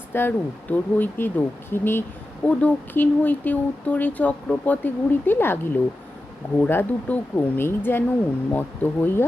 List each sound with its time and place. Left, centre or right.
0.1 s speech: left
2.5 s speech: centre